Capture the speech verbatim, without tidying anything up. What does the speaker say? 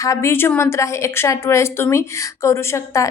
हा बीज मंत्र आहे, एकशे आठ वेळेस तुम्ही करू शकता.